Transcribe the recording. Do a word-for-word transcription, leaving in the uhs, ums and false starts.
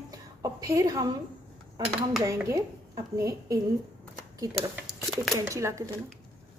और फिर हम अब हम जाएंगे अपने इन की तरफ। एक कैंची ला के देना।